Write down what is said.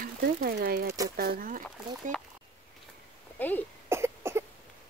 Tưới rồi từ từ hả? Lấy tiếp. Ý.